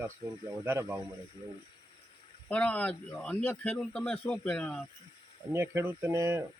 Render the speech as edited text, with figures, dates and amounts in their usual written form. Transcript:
100 રૂપિયા વધારે ભાવ મળે છે એવું. પણ અન્ય ખેડૂત તમે શું પ્રેરણા આપશો? અન્ય ખેડૂતને.